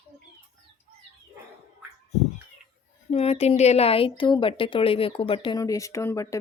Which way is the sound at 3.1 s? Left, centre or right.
Left.